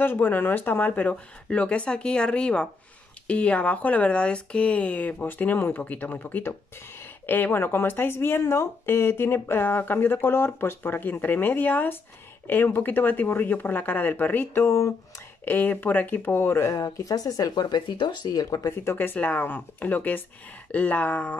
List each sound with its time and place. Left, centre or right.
0.0 s speech: left
15.4 s speech: left
16.7 s speech: left
18.7 s speech: left